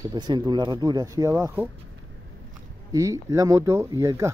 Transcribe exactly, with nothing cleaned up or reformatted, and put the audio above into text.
Se presenta una rotura hacia abajo y la moto y el casco.